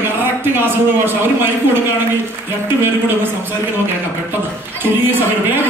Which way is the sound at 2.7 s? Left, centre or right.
Right.